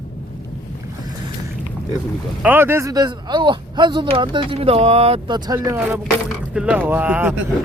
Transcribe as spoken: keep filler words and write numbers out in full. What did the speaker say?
됐습니까? 아, 됐습니다, 됐습니다. 아유, 한 손으로 안 떠집니다. 와, 따 촬영하려면 고기 들라. 와.